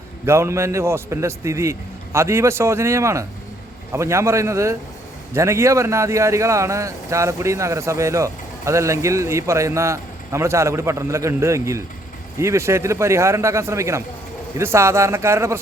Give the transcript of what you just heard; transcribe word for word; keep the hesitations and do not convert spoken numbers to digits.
Government ഹോസ്പിറ്റലിന്റെ സ്ഥിതി അതീവ ശോചനീയമാണ്. അപ്പോൾ ഞാൻ പറയുന്നത്, ജനകീയ ഭരണാധികാരികളാണ് ചാലക്കുടി നഗരസഭയിലോ അതല്ലെങ്കിൽ ഈ പറയുന്ന നമ്മുടെ ചാലക്കുടി പട്ടണത്തിലൊക്കെ ഉണ്ട് എങ്കിൽ ഈ വിഷയത്തിൽ പരിഹാരം ഉണ്ടാക്കാൻ ശ്രമിക്കണം. ഇത് സാധാരണക്കാരുടെ പ്രശ്നം.